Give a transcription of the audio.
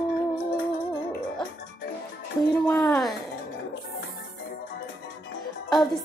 Queen of Wands of the